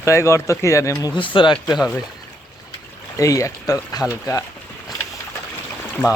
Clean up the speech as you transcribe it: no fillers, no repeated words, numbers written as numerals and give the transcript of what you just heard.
তাই গর্ত কি জানে, মুখস্থ রাখতে হবে। এই একটা হালকা।